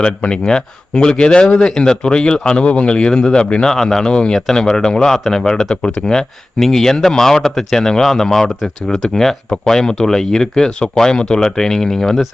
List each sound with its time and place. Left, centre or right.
0.2 s speech: centre
6.1 s speech: centre